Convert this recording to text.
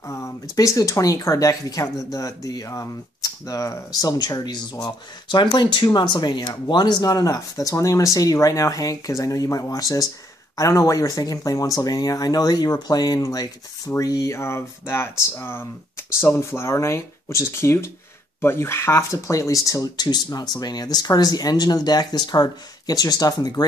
It's basically a 28 card deck if you count the Sylvan Charities as well. So I'm playing 2 Mount Sylvania. 1 is not enough. That's one thing I'm going to say to you right now, Hank, because I know you might watch this. I don't know what you were thinking playing 1 Sylvania. I know that you were playing like 3 of that Sylvan Flower Knight, which is cute, but you have to play at least 2 Mount Sylvania. This card is the engine of the deck. This card gets your stuff in the